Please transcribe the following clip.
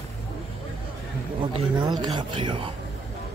Original Cabrio.